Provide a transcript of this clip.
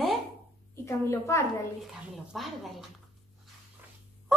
Οι Καμηλοπάρδαλοι. Οι Καμηλοπάρδαλοι.